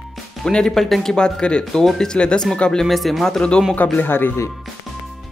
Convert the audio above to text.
पुनेरी पलटन की बात करें तो वो पिछले 10 मुकाबले में से मात्र 2 मुकाबले हारे हैं।